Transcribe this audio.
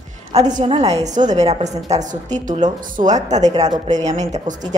Adicional a eso, deberá presentar su título, su acta de grado previamente apostillada.